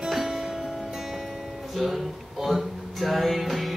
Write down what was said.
จนอดใจไม่